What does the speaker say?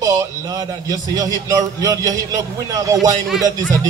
Lord, and you see your hip no, your hip no, we not go wine with that this.